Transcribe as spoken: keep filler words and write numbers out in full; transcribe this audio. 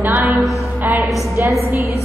nine and its density is.